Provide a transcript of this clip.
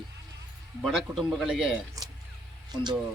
ಬಡ ಕುಟುಂಬಗಳಿಗೆ ಒಂದು.